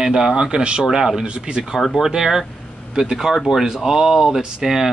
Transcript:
And aren't going to short out. I mean, there's a piece of cardboard there, but the cardboard is all that stands.